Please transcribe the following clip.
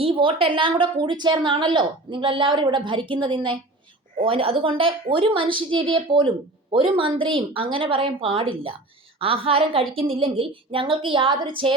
ഈ വോട്ടെല്ലാം കൂടെ കൂടിച്ചേർന്നാണല്ലോ നിങ്ങളെല്ലാവരും ഇവിടെ ഭരിക്കുന്നത് ഇന്നേ. അതുകൊണ്ട് ഒരു മനുഷ്യജീവിയെ പോലും ഒരു മന്ത്രിയും അങ്ങനെ പറയാൻ പാടില്ല. ആഹാരം കഴിക്കുന്നില്ലെങ്കിൽ ഞങ്ങൾക്ക് യാതൊരു.